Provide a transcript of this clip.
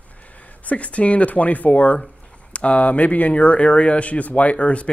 16 to 24. Maybe in your area she's white or Hispanic.